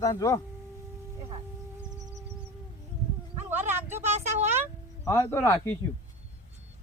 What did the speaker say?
તાન જો. એ હા. અને વર રાખજો પાછા હો. હા, એ તો રાખીશું.